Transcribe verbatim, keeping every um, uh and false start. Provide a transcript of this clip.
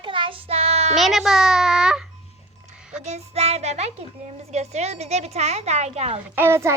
Arkadaşlar. Merhaba. Bugün sizlerle beraber kedilerimizi gösteriyoruz. Bir de bir tane dergi aldık. Evet.